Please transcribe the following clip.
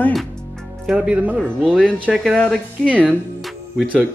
Man, it's gotta be the motor. We'll then check it out again. We took